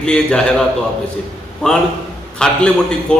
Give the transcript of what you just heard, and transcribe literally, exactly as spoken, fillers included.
એ જાહેરાતો આપે છે, પણ ખાટલે મોટી ખોટ.